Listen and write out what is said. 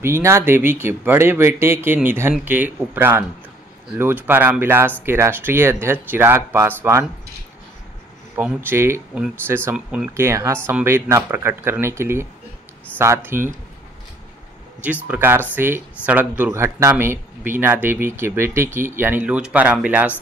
बीना देवी के बड़े बेटे के निधन के उपरांत लोजपा रामविलास के राष्ट्रीय अध्यक्ष चिराग पासवान पहुंचे उनके यहाँ संवेदना प्रकट करने के लिए। साथ ही जिस प्रकार से सड़क दुर्घटना में बीना देवी के बेटे की यानी लोजपा रामविलास।